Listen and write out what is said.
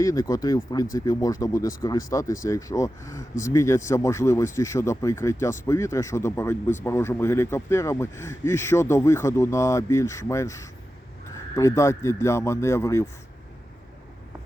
Котрим, в принципі, можна буде скористатися, якщо зміняться можливості щодо прикриття з повітря, щодо боротьби з ворожими гелікоптерами і щодо виходу на більш-менш придатні для маневрів.